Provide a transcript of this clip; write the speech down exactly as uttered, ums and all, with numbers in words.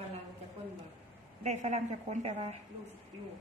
ฝรั่งจักคนบ่ ได้ฝรั่งจากคนแปลว่า ลูกลูก